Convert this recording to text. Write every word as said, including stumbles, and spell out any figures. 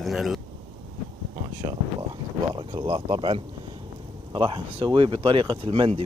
الله. ما شاء الله تبارك الله. طبعا راح نسويه بطريقة المندي.